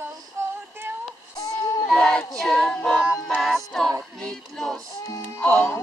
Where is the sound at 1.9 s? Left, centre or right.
Centre.